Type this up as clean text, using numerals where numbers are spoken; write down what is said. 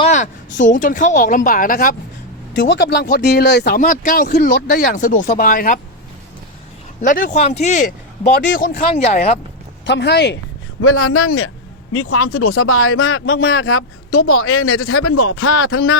ว่าสูงจนเข้าออกลำบากนะครับ ถือว่ากำลังพอดีเลยสามารถก้าวขึ้นรถได้อย่างสะดวกสบายครับ และด้วยความที่ body ค่อนข้างใหญ่ครับทำให้เวลานั่งเนี่ยมีความสะดวกสบายมากมากๆครับ ตัวเบาะเองเนี่ยจะใช้เป็นเบาะผ้าทั้งหน้า